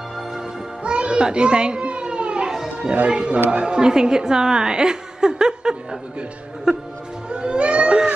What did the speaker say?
What do you think? Yeah, it's alright. You think it's alright? Yeah, we're good.